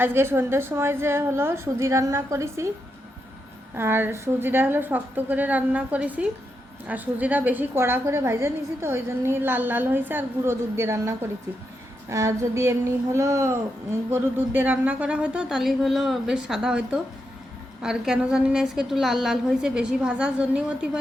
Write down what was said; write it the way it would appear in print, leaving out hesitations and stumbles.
আজকে সন্ধ্যের সময় যে হলো সুজি রান্না করেছি, আর সুজিটা হলো শক্ত করে রান্না করেছি, আর সুজিটা বেশি কড়া করে ভাজে নিছি তো ওই জন্যই লাল লাল হয়েছে। আর গুঁড়ো দুধ দিয়ে রান্না করেছি। আর যদি এমনি হলো গরু দুধ দিয়ে রান্না করা হতো তাহলে হলো বেশ সাদা হতো। আর কেন জানি না আজকে একটু লাল লাল হয়েছে, বেশি ভাজার জন্যই হতে পারে।